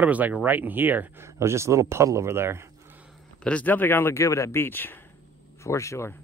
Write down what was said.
It was like right in here. It was just a little puddle over there. But it's definitely gonna look good with that beach, for sure.